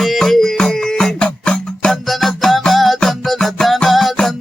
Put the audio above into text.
தந்தன தானா தந்தன தானா.